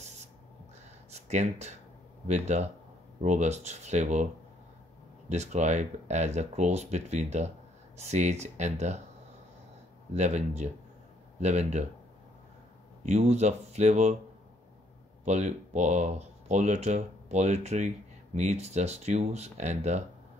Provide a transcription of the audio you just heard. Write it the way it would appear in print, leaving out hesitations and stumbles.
Scent with a robust flavor described as a cross between the sage and the lavender. Use of flavor poultry meats, the stews and the